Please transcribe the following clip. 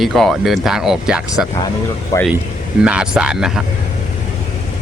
นี่ก็เดินทางออกจากสถานีรถไฟนาสารนะฮะ